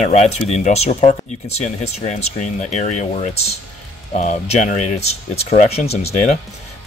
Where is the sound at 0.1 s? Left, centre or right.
Left.